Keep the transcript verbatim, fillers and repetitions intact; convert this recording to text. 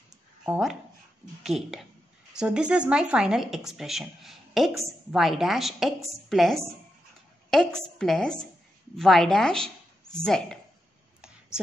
OR gate. So this is my final expression. X y dash x plus x plus y dash z. So